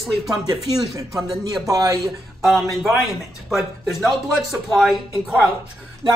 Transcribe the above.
From diffusion from the nearby environment, but there's no blood supply in cartilage. Now,